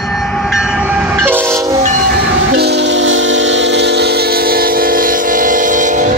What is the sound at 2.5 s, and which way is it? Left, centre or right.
Train, right.